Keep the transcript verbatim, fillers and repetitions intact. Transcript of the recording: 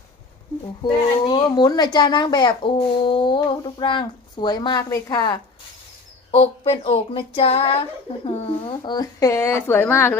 โอ้โห หมุนนะจ้านางแบบ โอ้ รูปร่างสวยมากเลยค่ะ อกเป็นอกนะจ๊ะอื้อหือโอเค สวยมากเลย